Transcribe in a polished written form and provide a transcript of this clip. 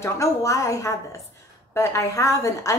Don't know why I have this, but I have an